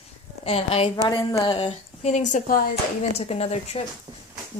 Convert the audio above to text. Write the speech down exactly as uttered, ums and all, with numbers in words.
And I brought in the cleaning supplies. I even took another trip.